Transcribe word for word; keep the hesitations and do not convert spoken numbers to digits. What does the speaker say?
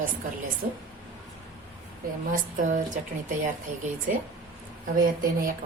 કરી લેશું. એ મસ્ત ચટણી તૈયાર થઈ ગઈ છે. હવે તેને એક.